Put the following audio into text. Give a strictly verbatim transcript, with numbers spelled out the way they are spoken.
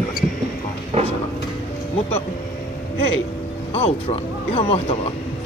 Kahdeksan. Mutta hei, Outrun, ihan mahtavaa.